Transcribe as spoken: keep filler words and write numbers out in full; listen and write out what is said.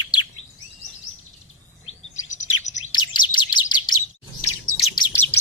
(no speech)